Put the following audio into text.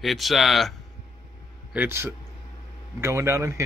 It's going down in